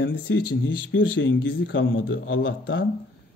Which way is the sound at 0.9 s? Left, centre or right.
Left.